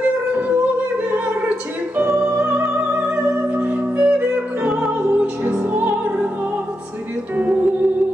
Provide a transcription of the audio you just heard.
Вернула вертикаль, и века лучезарно цветут.